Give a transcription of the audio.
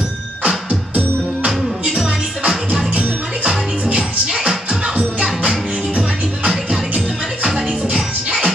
You know I need some money, gotta get the money, 'cause I need some cash. And hey, come on, gotta get. You know I need the money, gotta get the money, 'cause I need some cash. And hey.